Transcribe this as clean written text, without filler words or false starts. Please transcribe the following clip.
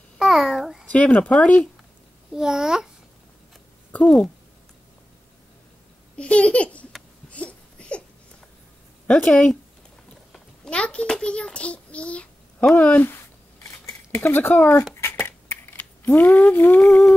Oh. Is he having a party? Yes. Cool. Okay. Now can you videotape me? Hold on. Here comes a car.